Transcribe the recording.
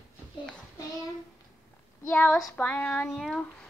You're spying? Yeah, I was spying on you.